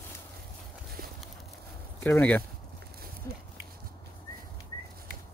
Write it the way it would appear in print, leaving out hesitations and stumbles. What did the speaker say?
Get her in again. Yeah.